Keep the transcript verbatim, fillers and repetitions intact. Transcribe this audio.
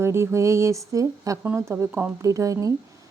তৈরি হয়েই এসছে এখনও, তবে কমপ্লিট হয়নি।